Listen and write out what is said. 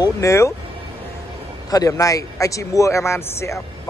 Nếu thời điểm này anh chị mua, em An sẽ